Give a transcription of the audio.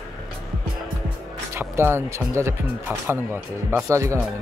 잡다한 전자제품 다 파는 것 같아요. 마사지건.